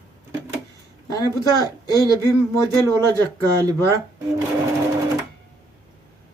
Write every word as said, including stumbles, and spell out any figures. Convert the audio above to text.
Yani bu da öyle bir model olacak galiba.